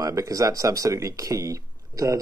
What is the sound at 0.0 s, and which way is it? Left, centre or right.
Speech, right.